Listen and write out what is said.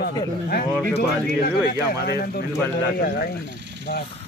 और के बाद ये भी भैया हमारे मिल।